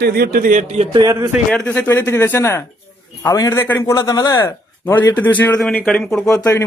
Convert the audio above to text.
ಇದು ಇಟ್ಟು ಇದು ಎಷ್ಟು 2 ದಿವಸ, 2 ದಿವಸ ಐತಿ ಒಯ್ದೈತಿ ರೇಷನ್. ಅವ ಹಿಡ್ದೆ ಕಡಿಮೆ ಕೊಡ್ಲತ್ತಾನಲ್ಲ ನೋಡಿ. ಇಟ್ಟು ದಿವಸ ಹಿಡಿದು ನೀ ಕಡಿಮೆ ಕೊಡ್ಕೋತ.